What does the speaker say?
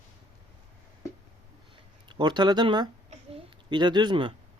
Ortaladın mı? Vida düz mü?